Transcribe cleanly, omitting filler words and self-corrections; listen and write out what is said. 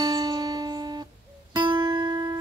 (no speech)